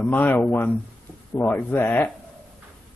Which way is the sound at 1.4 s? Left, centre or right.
Left.